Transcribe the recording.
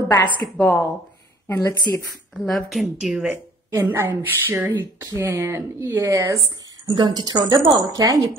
Basketball. And let's see if Love can do it. And I'm sure he can. Yes. I'm going to throw the ball, okay? You